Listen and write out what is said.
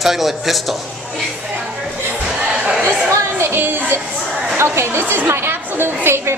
Title it Pistol. This one is, okay, this is my absolute favorite.